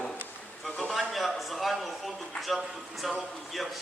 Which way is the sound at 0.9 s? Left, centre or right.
Centre.